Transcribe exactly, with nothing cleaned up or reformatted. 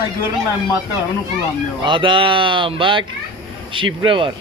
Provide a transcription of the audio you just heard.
Görünmeyen bir madde var, onu kullanmıyor. Adam bak. Şifre var.